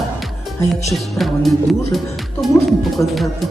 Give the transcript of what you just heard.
А якщо справа не дуже, то можна показати.